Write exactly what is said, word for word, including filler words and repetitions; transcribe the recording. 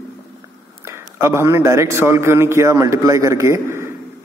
अब हमने direct solve क्यों नहीं किया मल्टीप्लाई करके?